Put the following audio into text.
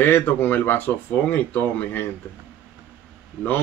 Con el vasofón y todo, mi gente. No,